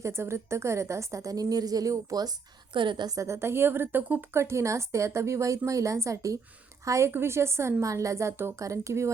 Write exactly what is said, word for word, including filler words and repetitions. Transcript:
व्रत करत असतात आणि निर्जली उपवास करत असतात. आता हे व्रत खूप कठीण असते. आता विवाहित महिलांसाठी हा एक विशेष सण मानला जातो, कारण की विवाहित.